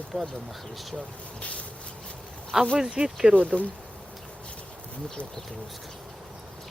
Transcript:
Листопада на Хрещатику. А ви звідки родом? Дніпропетровська.